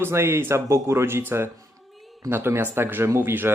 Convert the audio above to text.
Uznaje jej za Bogurodzicę, natomiast także mówi, że